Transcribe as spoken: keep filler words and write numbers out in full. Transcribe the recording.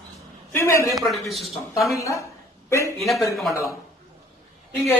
Female reproductive system, தமிழ்ல பெண் இனப்பெருக்க மண்டலம். இங்க.